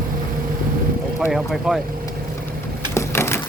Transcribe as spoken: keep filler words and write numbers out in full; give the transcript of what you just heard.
ค่อยๆครับค่อยๆ